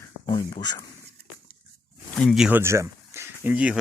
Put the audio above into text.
Ой, боже. Індіго Джем. Індіго.